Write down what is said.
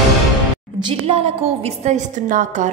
జిల్లాలకు విస్తరిస్తున్న.